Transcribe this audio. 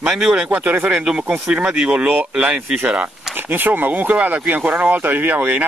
Ma in vigore in quanto il referendum confirmativo la inficerà. Insomma, comunque vada, qui ancora una volta verifichiamo che in